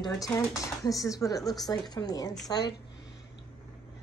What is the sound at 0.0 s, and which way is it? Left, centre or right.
A woman's voice, centre.